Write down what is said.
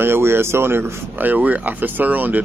And you wear have to surrounded.